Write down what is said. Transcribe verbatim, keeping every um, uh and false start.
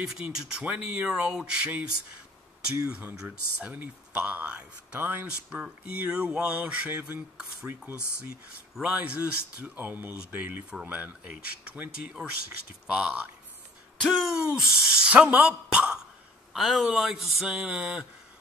fifteen to twenty year old shaves two hundred seventy-five times per year, while shaving frequency rises to almost daily for men aged twenty or sixty-five. To sum up, I would like to say that